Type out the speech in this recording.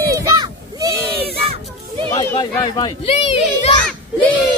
Lisa! Lisa! Vai, vai, vai, vai! Lisa! Lisa!